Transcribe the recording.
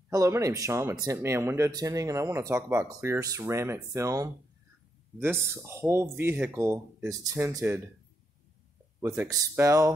Hello, my name is Sean with Tintman Window Tinting, and I want to talk about clear ceramic film. This whole vehicle is tinted with XPEL.